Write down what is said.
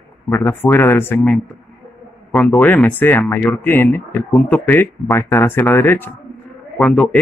¿verdad? Fuera del segmento. Cuando M sea mayor que N, el punto P va a estar hacia la derecha. Cuando